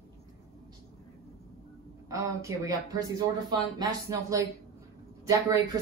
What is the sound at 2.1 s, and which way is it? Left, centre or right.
Speech, centre.